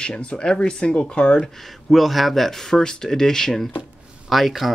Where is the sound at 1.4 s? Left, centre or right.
Centre.